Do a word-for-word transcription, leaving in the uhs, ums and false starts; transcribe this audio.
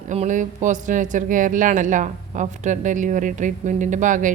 നമ്മൾ post nature കെയറിലാണല്ലോ, after delivery ട്രീറ്റ്മെൻറ്റിൻ്റെ ഭാഗമായിട്ട്.